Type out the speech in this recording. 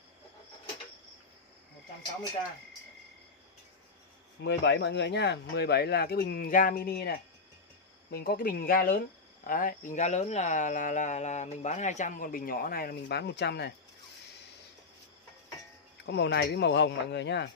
160k. 17 mọi người nhá. 17 là cái bình ga mini này. Mình có cái bình ga lớn. Đấy, bình ga lớn là mình bán 200, còn bình nhỏ này là mình bán 100 này. Có màu này với màu hồng mọi người nhá.